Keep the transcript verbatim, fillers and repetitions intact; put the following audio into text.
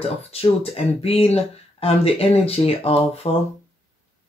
Of truth and being um, the energy of uh,